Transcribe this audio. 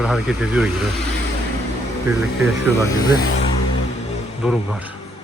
Hareket ediyor gibi. Birlikte yaşıyorlar gibi durum var.